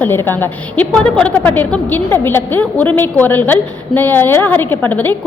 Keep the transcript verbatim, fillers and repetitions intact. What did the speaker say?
சொல்லியிருக்காங்க. இப்போது கொடுக்கப்பட்டிருக்கும் இந்த விலக்கு உரிமை கோரல்கள் நிராகரிக்கப்படுவதை.